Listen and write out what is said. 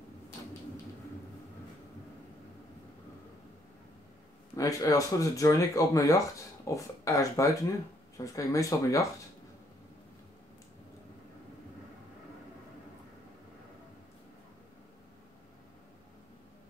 Als het goed is, join ik op mijn jacht. Of ergens buiten nu. Zo eens kijken, meestal op mijn jacht.